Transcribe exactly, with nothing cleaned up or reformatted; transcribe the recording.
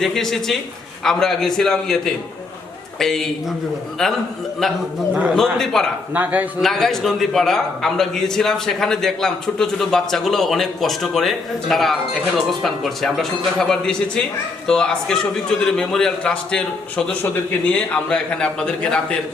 দেখে এসেছি। আমরা গেছিলাম ইয়েতে, এই নন্দীপাড়া, নাগাইশ নন্দীপাড়া আমরা গিয়েছিলাম। সেখানে দেখলাম ছোট ছোট বাচ্চাগুলো অনেক কষ্ট করে তারা এখানে অবস্থান করছে। আমরা শুকনা খাবার দিয়ে এসেছি। তো আজকে শফিক চৌধুরী মেমোরিয়াল ট্রাস্টের সদস্যদেরকে নিয়ে আমরা এখানে আপনাদেরকে রাতের।